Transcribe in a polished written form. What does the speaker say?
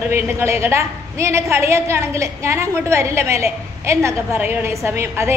വീണ്ടും കളിയാക്കടാ, നീ എന്നെ കളിയാക്കുകയാണെങ്കിൽ ഞാൻ അങ്ങോട്ട് വരില്ല മേലെ എന്നൊക്കെ പറയുകയാണ് ഈ സമയം. അതെ.